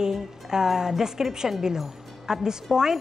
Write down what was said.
Description below. At this point,